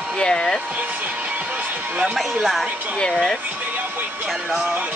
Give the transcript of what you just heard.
Yes. Love my Eli. Yes. Got it all.